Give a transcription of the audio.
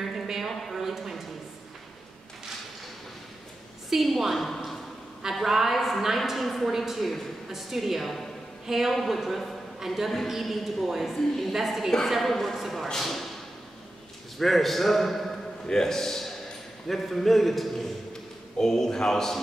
American male, early 20s. Scene 1. At Rise, 1942, a studio. Hale Woodruff and W.E.B. Du Bois investigate several works of art. It's very southern. Yes. Yet familiar to me. Old house.